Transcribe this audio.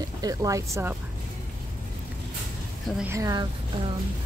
It lights up. So they have